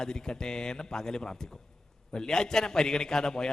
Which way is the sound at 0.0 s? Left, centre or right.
Centre.